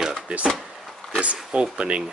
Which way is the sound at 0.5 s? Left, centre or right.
Centre.